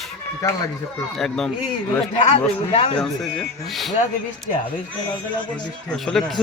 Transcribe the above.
একদম রসুন আছে যে। আসলে কিছু।